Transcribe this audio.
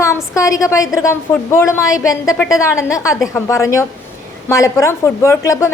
സാംസ്കാരിക പൈതൃകം ഫുട്ബോളുമായി ബന്ധപ്പെട്ടതാണെന്ന് അദ്ദേഹം പറഞ്ഞു. Malappuram football club.